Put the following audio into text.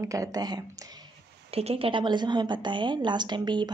करता है। ठीक है, कैटाबॉलिज्म हमें पता है, लास्ट टाइम भी ये।